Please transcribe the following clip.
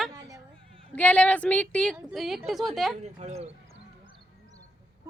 गेल्या वेळेस मी एकटीच होते.